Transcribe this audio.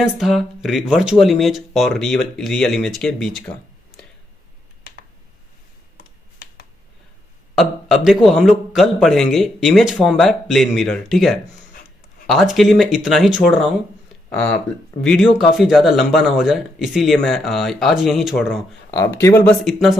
था virtual image और real image के बीच का। अब देखो हम लोग कल पढ़ेंगे image form by plane mirror, ठीक है। आज के लिए मैं इतना ही छोड़ रहा हूँ, वीडियो काफ़ी ज़्यादा लंबा ना हो जाए इसीलिए मैं आज यहीं छोड़ रहा हूँ। केवल बस इतना।